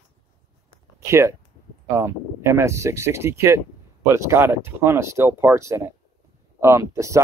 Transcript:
kit, MS660 kit, but it's got a ton of Stihl parts in it. The